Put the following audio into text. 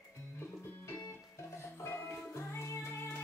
Oh my.